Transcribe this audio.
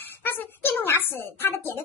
但是电动牙齿它的点就。